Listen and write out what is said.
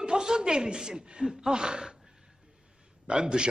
Posun devrilsin. Ah! Ben dışarı.